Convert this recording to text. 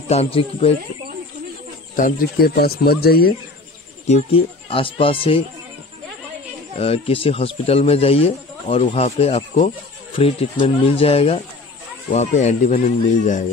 तांत्रिक के पास मत जाइए, क्योंकि आसपास ही किसी हॉस्पिटल में जाइए और वहाँ पे आपको फ्री ट्रीटमेंट मिल जाएगा, वहाँ पे एंटीवेनम मिल जाएगा।